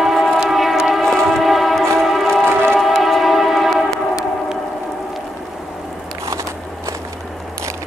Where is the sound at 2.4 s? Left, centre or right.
Right.